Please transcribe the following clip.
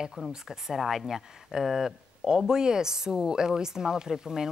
Ekonomska saradnja. Oboje su, evo vi ste malo pre pomenuli